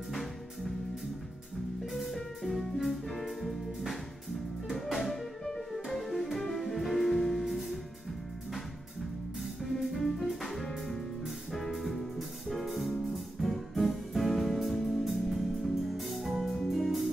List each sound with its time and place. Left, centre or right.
0.1 s music: centre
1.9 s music: centre
9.4 s music: centre